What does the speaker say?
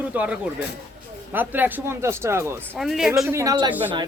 দ্রুত অর্ডার করবেন। মাত্র 150 টাকা গজ। Only এগুলো কিন্তু ইনার লাগবে না।